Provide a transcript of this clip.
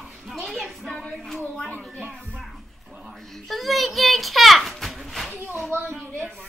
Maybe a starter, you will want to do this. Cat. You will want to do this.